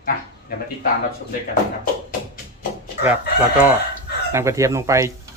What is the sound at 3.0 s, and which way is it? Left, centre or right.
Speech, centre.